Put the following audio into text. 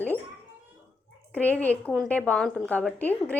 Gravy ఎక్కువ ఉంటే బాగుంటుంది కాబట్టి.